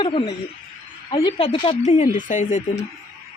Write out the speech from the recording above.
ఉన్నాయి. అవి పెద్ద పెద్దవి అండి సైజ్ అయితే.